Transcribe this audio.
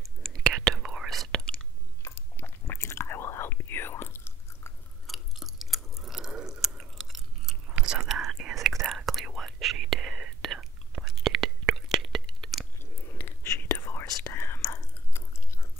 Get divorced. I will help you. So that is exactly what she did. What she did, what she did. She divorced him.